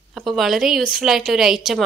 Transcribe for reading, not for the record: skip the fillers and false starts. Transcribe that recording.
അപ്പോൾ വളരെ യൂസ്ഫുൾ ആയിട്ടുള്ള ഒരു ഐറ്റം.